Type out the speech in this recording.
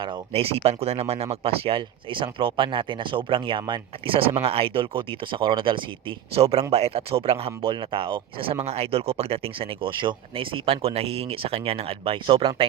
Araw, naisipan ko na naman na magpasyal sa isang tropa natin na sobrang yaman at isa sa mga idol ko dito sa Koronadal City. Sobrang bait at sobrang humble na tao. Isa sa mga idol ko pagdating sa negosyo. At naisipan ko na hihingi sa kanya ng advice. Sobrang